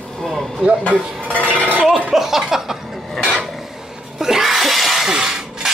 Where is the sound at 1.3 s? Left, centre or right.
Right.